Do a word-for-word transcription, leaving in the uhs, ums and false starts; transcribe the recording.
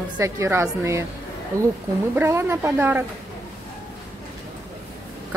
Всякие разные лукумы брала на подарок.